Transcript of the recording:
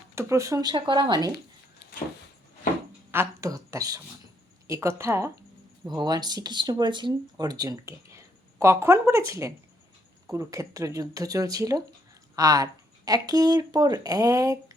আত্মপ্রশংসা করা মানে আত্মহত্যার সমান। এ কথা ভগবান শ্রীকৃষ্ণ বলেছিলেন অর্জুনকে। কখন বলেছিলেন? কুরুক্ষেত্র যুদ্ধ চলছিল আর একের পর এক।